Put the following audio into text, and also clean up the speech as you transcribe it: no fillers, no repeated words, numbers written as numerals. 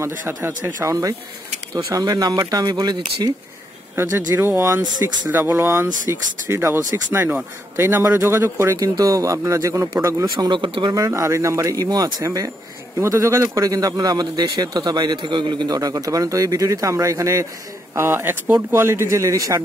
আমাদের সাথে আছে শাওন ভাই। তো শাওন ভাইয়ের নাম্বারটা আমি বলে দিচ্ছি, এটা হচ্ছে 01611636691। তো এই নাম্বারে যোগাযোগ করে কিন্তু আপনারা যে কোনো প্রোডাক্টগুলো সংগ্রহ করতে পারবেন। আর এই নাম্বারে ইমো আছে, ইমোতে যোগাযোগ করে কিন্তু আপনারা আমাদের দেশের তথা বাইরে থেকে ওইগুলো কিন্তু অর্ডার করতে পারেন। তো এই ভিডিওটিতে আমরা এখানে এক্সপোর্ট কোয়ালিটির যে লেডিস শার্ট।